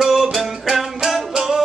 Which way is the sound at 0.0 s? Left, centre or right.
Centre.